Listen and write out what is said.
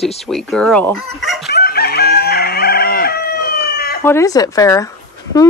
Sweet girl. What is it, Farrah?